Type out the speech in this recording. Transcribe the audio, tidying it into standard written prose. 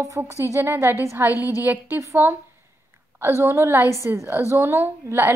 Oxygen है, that is highly reactive form. Ozonolysis,